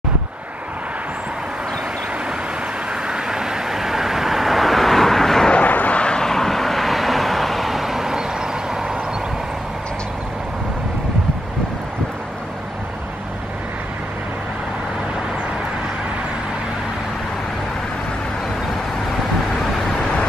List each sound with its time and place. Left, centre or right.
2.9 s vehicle: centre
5.5 s vehicle: left
6.2 s vehicle: centre